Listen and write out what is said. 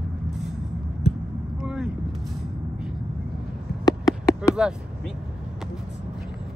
Who's left? Me.